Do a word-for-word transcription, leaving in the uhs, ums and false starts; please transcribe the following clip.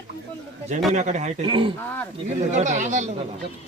ಜಮೀನ್ ಆ ಕಡೆ ಹೈಟ್ ಐತಿ.